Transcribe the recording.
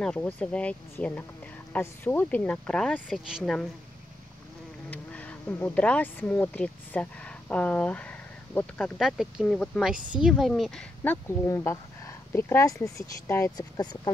Розовый оттенок. Особенно красочно будра смотрится, вот когда такими вот массивами на клумбах. Прекрасно сочетается в